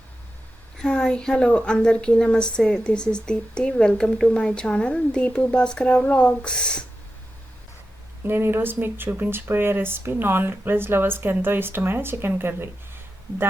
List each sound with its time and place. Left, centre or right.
0.8 s a woman's voice: centre
8.2 s speech: right